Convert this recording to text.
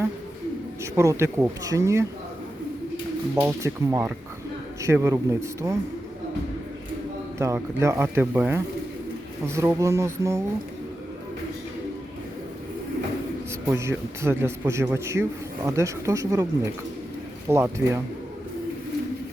Шпроти копчені. Baltic Mark. Ще виробництво. Так, для АТБ зроблено знову. Це для споживачів. А де ж хто ж виробник? Латвія.